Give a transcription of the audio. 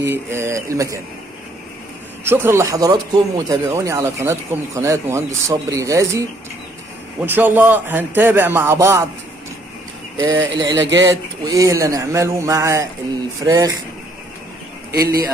المكان. شكرا لحضراتكم وتابعوني على قناتكم قناة مهندس صبري غازي، وإن شاء الله هنتابع مع بعض العلاجات وإيه اللي هنعمله مع الفراخ اللي.